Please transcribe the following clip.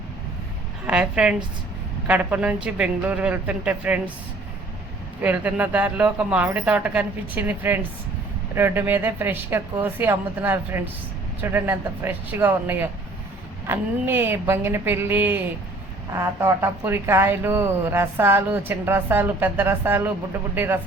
Hi friends, Kadapa నుంచి బెంగళూరు వెళ్తుంటే friends, వెళ్తున్న దారిలో ఒక మామిడి తోట కనిపించింది ఫ్రెండ్స్. రోడ్డు మీదే ఫ్రెష్గా కోసి అమ్ముతున్నారు ఫ్రెండ్స్. చూడండి ఎంత ఫ్రెష్గా ఉన్నాయో. అన్నీ బంగినపల్లి, తోటపూరి కాయలు, రసాలు, చిన్న రసాలు, పెద్ద రసాలు, బుడ్డి బుడ్డి రసాలు.